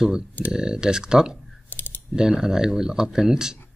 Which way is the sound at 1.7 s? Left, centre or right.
Left.